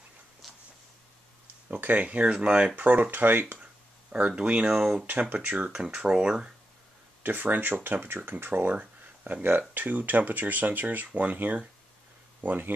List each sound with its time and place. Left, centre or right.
1.7 s speech: right
4.3 s speech: centre
4.7 s speech: centre
5.2 s speech: right
5.7 s speech: right
7.2 s speech: right
8.7 s speech: right